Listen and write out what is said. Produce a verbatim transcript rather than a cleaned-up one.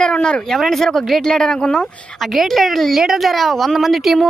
ఉన్నారు. ఎవరైనా సరే ఒక గ్రేట్ లీడర్ అనుకుందాం. ఆ great leader leader దగ్గర వంద మంది టీము.